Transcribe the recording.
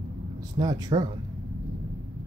It's not true.